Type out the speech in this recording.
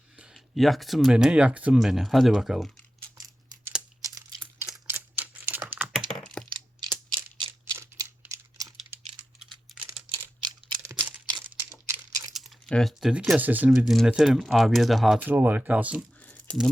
Yaktın beni, yaktın beni. Hadi bakalım. Evet, dedik ya sesini bir dinletelim. Abiye de hatıra olarak kalsın.